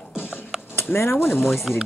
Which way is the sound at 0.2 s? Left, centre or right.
Left.